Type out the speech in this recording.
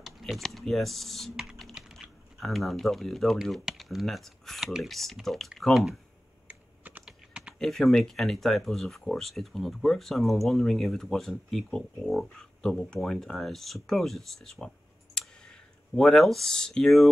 HTTPS and then www.netflix.com. If you make any typos, of course, it will not work. So I'm wondering if it was an equal or double point. I suppose it's this one. What else? You